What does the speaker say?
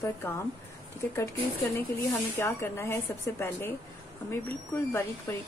पर काम। ठीक है, कट क्रीज करने के लिए हमें क्या करना है, सबसे पहले हमें बिल्कुल बारीक बारीक।